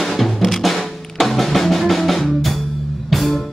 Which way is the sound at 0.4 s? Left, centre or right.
Centre.